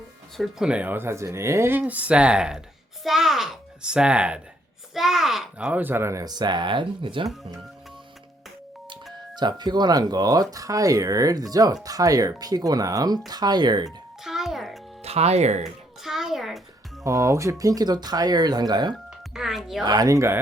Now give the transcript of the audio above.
슬프네요, 사진이. Sad. Sad. Sad. Sad. 아우, 잘하네요. Sad. 그죠? 자, 피곤한 거 tired죠? Tired. 피곤함. Tired. Tired. Tired. Tired. 혹시 핑키도 tired한가요? 아니요. 아닌가요?